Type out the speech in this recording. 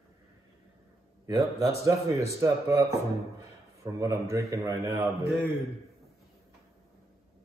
Yep, that's definitely a step up from what I'm drinking right now. But Dude.